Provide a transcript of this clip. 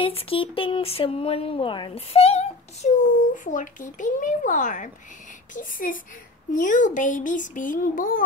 Is keeping someone warm. Thank you for keeping me warm. Peace is new babies being born.